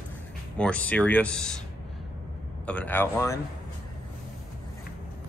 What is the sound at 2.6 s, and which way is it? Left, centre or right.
Speech, centre.